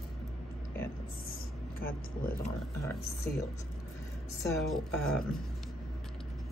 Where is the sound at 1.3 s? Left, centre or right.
Left.